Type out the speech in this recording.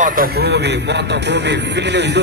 Motoclube Filhos do